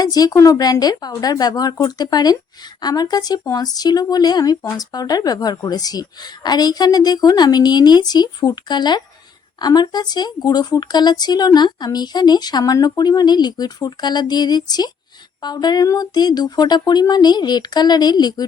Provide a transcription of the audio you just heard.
যে কোনো ব্র্যান্ডের পাউডার ব্যবহার করতে পারেন। আমার কাছে পন্ডস ছিল বলে আমি পন্ডস পাউডার ব্যবহার করেছি। আর এইখানে দেখুন, আমি নিয়ে নিয়েছি ফুড কালার। আমার কাছে গুঁড়ো ফুড কালার ছিল না, আমি এখানে সামান্য পরিমাণে liquid food colour দিয়ে দিচ্ছি। পাউডারের মধ্যে 2 ফোঁটা পরিমাণে রেড কালারের লিকুইড।